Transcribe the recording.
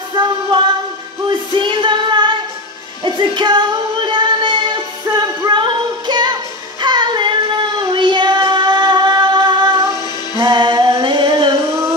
Someone who's seen the light. It's a cold and it's a broken hallelujah. Hallelujah.